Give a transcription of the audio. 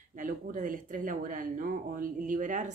La locura del estrés laboral, ¿no? O liberarse.